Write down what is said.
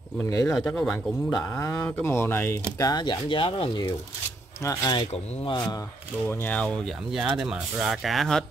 Mình nghĩ là chắc các bạn cũng đã, cái mùa này cá giảm giá rất là nhiều, ai cũng đua nhau giảm giá để mà ra cá hết.